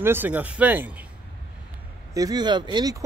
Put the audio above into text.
Missing a thing. If you have any